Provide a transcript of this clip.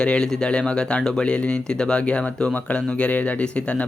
ಗೆರೆ ಎಳೆದಿದ್ದಾಳೆ. ಮಗ ತಾಂಡವ್ ಬಳಿಯಲ್ಲಿ ನಿಂತಿದ್ದ ಭಾಗ್ಯ ಮತ್ತು ಮಕ್ಕಳನ್ನು ಗೆರೆ ದಾಟಿಸಿ ತನ್ನ.